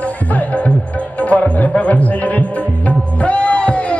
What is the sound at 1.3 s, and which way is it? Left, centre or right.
Music, left.